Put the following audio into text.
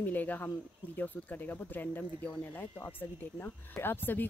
मिलेगा हम video shoot कर देगा, बहुत रैंडम वीडियो होने वाला है, तो आप सभी देखना। और आप सभी।